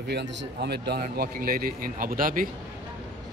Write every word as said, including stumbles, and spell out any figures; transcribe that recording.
Everyone, this is Ahmed Don and Walking Lady in Abu Dhabi.